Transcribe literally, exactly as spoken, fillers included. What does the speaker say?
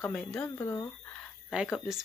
Comment down below, like up this.